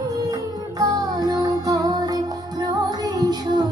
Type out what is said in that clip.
পান করে রবি।